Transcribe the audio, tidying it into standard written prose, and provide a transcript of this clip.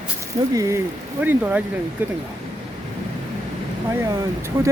여기 어린 도라지는 있거든요. 과연 초대.